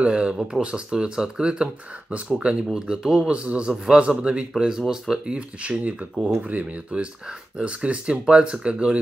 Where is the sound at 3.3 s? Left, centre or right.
Right.